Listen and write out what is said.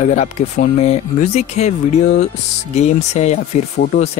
अगर आपके फ़ोन में म्यूज़िक है, वीडियोस, गेम्स है या फिर फ़ोटोज़ है।